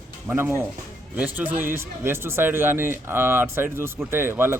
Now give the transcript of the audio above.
మనము west east west side కానీ అటు సైడ్ చూసుకుంటే వాళ్ళ.